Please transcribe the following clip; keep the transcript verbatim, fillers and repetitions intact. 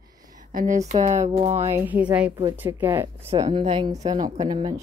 And is uh, why he's able to get certain things. I'm not going to mention.